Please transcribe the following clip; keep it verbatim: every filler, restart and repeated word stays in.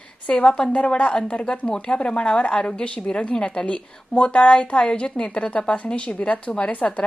सेवा पंधरवडा अंतर्गत मोठ्या प्रमाणावर आरोग्य शिबिरं घेण्यात आली. मोताळा इथं आयोजित नेत्र तपासणी शिबिरात सुमारे सतरा.